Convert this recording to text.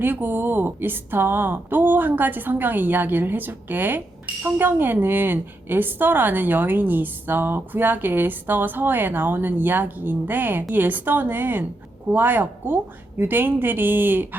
그리고 이스터, 또 한 가지 성경의 이야기를 해줄게. 성경에는 에스더라는 여인이 있어. 구약의 에스더서에 나오는 이야기인데, 이 에스더는 고아였고 유대인들이